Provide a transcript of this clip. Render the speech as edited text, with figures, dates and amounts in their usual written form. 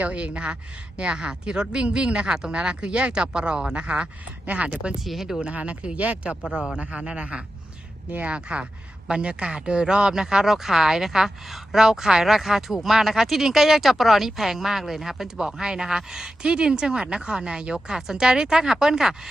ยวเองนะคะเนี่ยค่ะที่รถวิ่งวิ่งนะคะ ตรงนั้นนะคือแยกจปรนะคะเนี่ยค่ะเดี๋ยวเปิ้ลชี้ให้ดูนะคะนั่นคือแยกจปรนะคะนั่นนะคะ เนี่ยค่ะ บรรยากาศโดยรอบนะคะ เราขายนะคะ เราขายราคาถูกมากนะคะ ที่ดินใกล้แยกจปรนี่แพงมากเลยนะคะเปิ้ลจะบอกให้นะคะ ที่ดินจังหวัดนครนายกค่ะ สนใจรีบทักหาเปิ้ลค่ะ